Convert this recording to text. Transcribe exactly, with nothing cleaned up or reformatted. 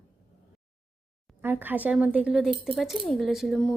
আর খাঁচার মধ্যে এগুলো দেখতে পাচ্ছেন, এগুলো ছিল।